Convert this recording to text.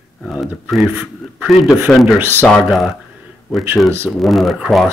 The Predefender Saga, which is one of the